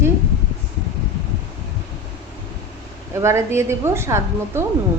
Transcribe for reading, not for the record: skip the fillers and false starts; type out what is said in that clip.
এবারে দিয়ে দিব স্বাদ মতো নুন।